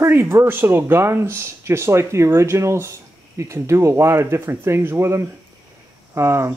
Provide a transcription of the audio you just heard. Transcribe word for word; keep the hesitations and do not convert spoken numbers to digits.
Pretty versatile guns, just like the originals. You can do a lot of different things with them. Um,